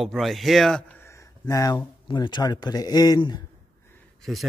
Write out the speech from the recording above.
Right here. Now I'm going to try to put it in. So it says